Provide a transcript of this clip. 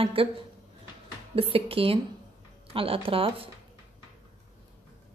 نعقب بالسكين على الأطراف.